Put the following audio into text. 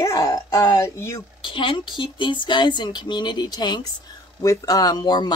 You can keep these guys in community tanks with more